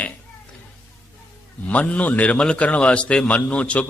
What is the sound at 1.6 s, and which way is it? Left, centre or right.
A man's voice, left.